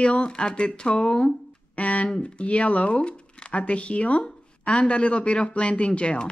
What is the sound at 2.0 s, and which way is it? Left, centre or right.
Speech, centre.